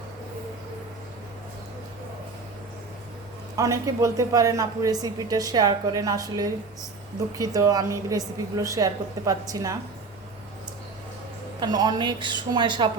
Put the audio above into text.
অনেকে বলতে পারেন আপু রেসিপিটা শেয়ার করেন, আসলে দুঃখিত আমি রেসিপিগুলো শেয়ার করতে পারছি না, কারণ অনেক সময়।